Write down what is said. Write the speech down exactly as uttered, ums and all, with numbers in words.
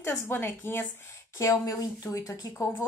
Muitas bonequinhas, que é o meu intuito aqui com vocês.